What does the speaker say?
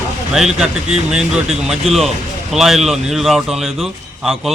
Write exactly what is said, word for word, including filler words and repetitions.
రైలు కట్టకి main రోడ్డుకి మధ్యలో కుళాయిల్లో నీళ్లు రావటం లేదు. ఆ కుళాయి.